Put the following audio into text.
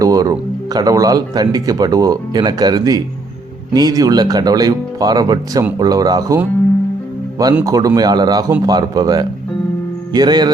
கடவுளால் தண்டிக்கப்படுவோர் என கருதி நீதியுள்ள கடவுளை பாரபட்சம் உள்ளவராகவும் வன்கொடுமையாளராகவும் பார்ப்பவர்.